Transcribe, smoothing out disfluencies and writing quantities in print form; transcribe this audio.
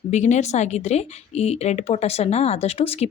Beginners ಆಗಿದ್ದರೆ ಈ red ಪೊಟ್ಯಾಸನ್ನು ಆದಷ್ಟು ಸ್ಕಿಪ್.